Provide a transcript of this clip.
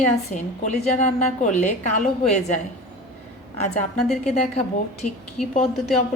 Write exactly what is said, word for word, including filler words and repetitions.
আছেন কলিজা রান্না করলে কালো হয়ে যায়। আজ আপনাদেরকে দেখাবো ঠিক কী পদ্ধতি।